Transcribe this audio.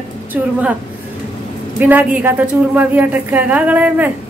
चूरमा, बिना घी का तो चूरमा भी अटकेगा गले में।